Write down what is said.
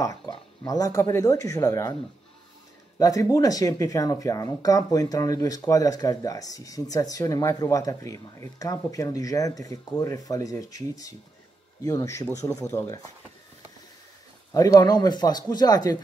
Acqua, ma l'acqua per le docce ce l'avranno? La tribuna si empie piano piano, in campo entrano le due squadre a scaldarsi, sensazione mai provata prima, il campo pieno di gente che corre e fa gli esercizi. Io conoscevo solo fotografi. Arriva un uomo e fa: scusate,